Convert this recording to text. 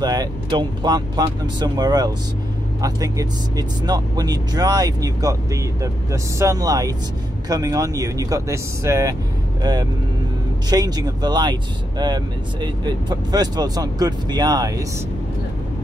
There, don't plant them somewhere else. I think it's not when you drive and you've got the sunlight coming on you and you've got this changing of the light. First of all, it's not good for the eyes. No.